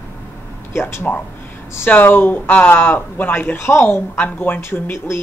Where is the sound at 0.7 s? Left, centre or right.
Left.